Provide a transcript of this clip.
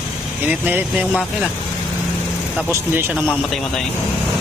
Init na init na yung makina. Tapos hindi siya namamatay-matay.